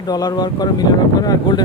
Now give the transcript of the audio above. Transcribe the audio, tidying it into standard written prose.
Dollar work করা, mirror work করা আর golden.